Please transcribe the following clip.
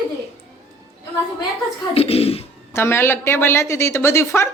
એમાંથી મેં એક જ ખાધી. તમે અલગ ટેબલ લેતી હતી તો બધું ફર.